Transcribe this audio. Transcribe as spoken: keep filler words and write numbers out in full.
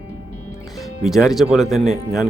വിചാരിച്ച പോലെ തന്നെ ഞാൻ.